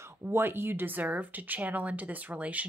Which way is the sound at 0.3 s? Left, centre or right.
Right.